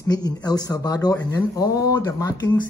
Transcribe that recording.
Made in El Salvador, and then all the markings.